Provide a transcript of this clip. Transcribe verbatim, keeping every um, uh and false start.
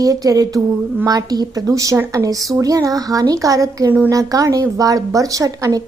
ત્યારે ધૂળ, માટી, પ્રદૂષણ અને સૂર્યના હાનિકારક કિરણોના કારણે વાળ બરછટ અને.